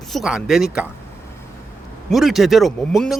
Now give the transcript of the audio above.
흡수가 안 되니까 물을 제대로 못 먹는.